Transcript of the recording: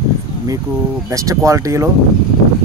మీకు బెస్ట్ క్వాలిటీలో.